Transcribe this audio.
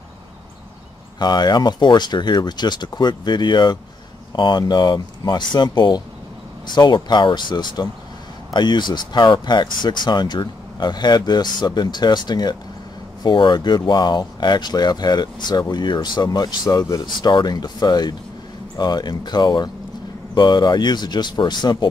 Hi, I'm a forester here with just a quick video on my simple solar power system. I use this PowerPack 600. I've had this, I've been testing it for a good while. Actually, I've had it several years, so much so that it's starting to fade in color. But I use it just for a simple